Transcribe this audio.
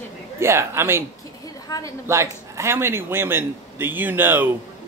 Yeah, I mean, hide it in the like, how many women do you know?